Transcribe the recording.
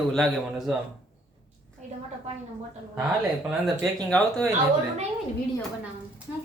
એવું લાગે મને જો આમ. એટલે મોટા પાણીના બોટલ. હાલે, પણ અંદર પેકિંગ આવતું હોય ને એટલે. આ ઓલું નહીં હોય ને વિડીયો બનાવવાનું.